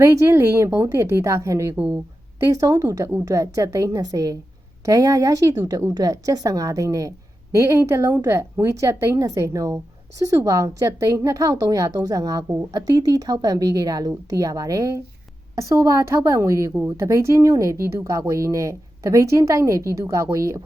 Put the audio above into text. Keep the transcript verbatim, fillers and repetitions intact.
ပိတ်ကျင်းလေယာဉ်ဗုံးသင့်ဒေသခံတွေကိုသေဆုံးသူတဦးအတွက်ကျပ်သိန်းနှစ်ဆယ်ဒဏ်ရာရရှိသူတဦးအတွက်ကျပ်ဆယ့်ငါးသိန်းနဲ့နေအိမ်တစ်လုံးအတွက်ငွေကျပ်သိန်းနှစ်ဆယ်နှုန်းစုစုပေါင်းကျပ်သိန်းနှစ်ထောင့်သုံးရာသုံးဆယ့်ငါးကိုအသီးသီးထောက်ပံ့ပေးခဲ့တာလို့သိရပါတယ်။အဆိုပါထောက်ပံ့ငွေတွေကိုသပိတ်ကျင်းမြို့နယ်ပြည်သူ့ကာကွယ်ရေးနဲ့သပိတ်ကျင်းတိုက်နယ်ပြည်သူ့ကာကွယ်ရေး